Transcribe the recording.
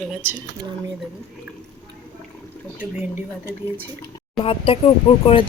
হয়ে গেছে, নামিয়ে দেবো। একটু ভেন্ডি ভাতে দিয়েছি। ভাতটাকে উপর করে।